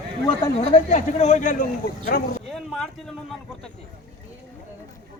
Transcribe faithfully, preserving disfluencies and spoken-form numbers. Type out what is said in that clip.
ಇವತ್ತು ಅಲ್ಲಿ ಹೊಡೆದೈತಿ, ಆಚೆ ಕಡೆ ಹೋಗಿ ಅಲ್ಲಿ ಒಂದು ಏನ್ ಮಾಡ್ತೀರಿ ಅನ್ನೋದು ನನ್ಗೆ ಗೊತ್ತೈತಿ.